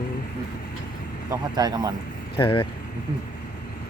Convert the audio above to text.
ต้องเข้าใจกับมัน ใช่ไหม